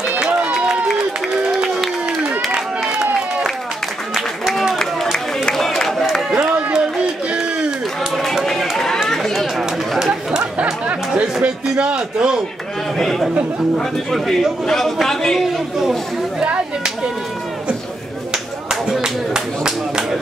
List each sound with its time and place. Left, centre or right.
0.1 s run: right
4.1 s a sound: centre
5.1 s a sound: centre
5.8 s crowd: centre
6.3 s run: right
8.7 s run: centre
9.0 s chatter: centre
9.6 s chatter: centre
10.6 s chatter: right
11.7 s a man's voice: centre
12.9 s a man's voice: centre
16.4 s a sound: centre
18.3 s a sound: centre